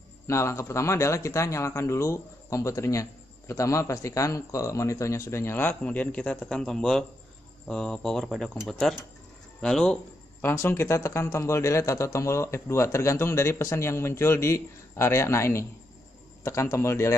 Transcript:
Nah, langkah pertama adalah kita nyalakan dulu komputernya. Pertama, pastikan monitornya sudah nyala, kemudian kita tekan tombol power pada komputer. Lalu langsung kita tekan tombol delete atau tombol F2, tergantung dari pesan yang muncul di area. Nah, ini tekan tombol delete.